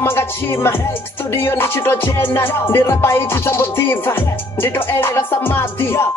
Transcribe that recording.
Nga tshima studio ndi tshi to dzhena, ndi rapa itshi zwa mbo ḓibva, ndi to elela sa maḓi.